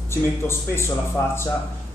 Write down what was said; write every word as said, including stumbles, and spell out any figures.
Ci metto spesso la faccia.